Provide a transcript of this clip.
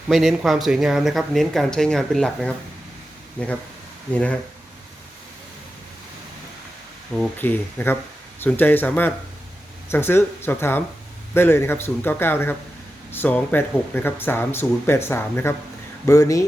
ไม่เน้นความสวยงามนะครับ เน้นการใช้งานเป็นหลักนะครับ นะครับ นี่นะฮะ โอเคนะครับ สนใจสามารถ สั่งซื้อสอบถามได้เลยนะครับ 099 นะครับ 286 นะครับ 3083 นะครับ เบอร์นี้